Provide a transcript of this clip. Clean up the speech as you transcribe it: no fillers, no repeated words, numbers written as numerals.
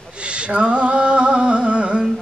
शांत।